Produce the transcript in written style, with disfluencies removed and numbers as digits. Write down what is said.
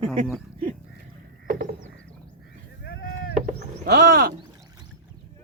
ஆமாம். ஆ.